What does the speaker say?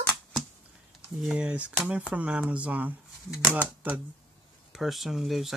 Yeah, it's coming from Amazon, but the person lives,